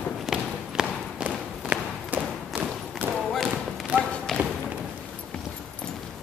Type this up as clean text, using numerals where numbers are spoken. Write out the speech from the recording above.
Forward, march.